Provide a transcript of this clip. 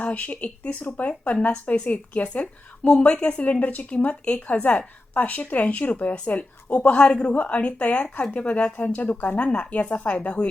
631 रुपये 50 पैसे इतकी असेल. मुंबईत या सिलेंडरची किंमत 1583 रुपये असेल. उपहारगृह आणि तयार खाद्यपदार्थांच्या दुकानांना याचा फायदा होईल.